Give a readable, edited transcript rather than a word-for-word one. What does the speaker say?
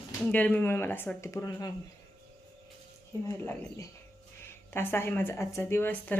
गरमीमुळे मला असं वाटते पूर्ण हे व्हायला लागलेले. तर असा आहे माझा आजचा दिवस. तर.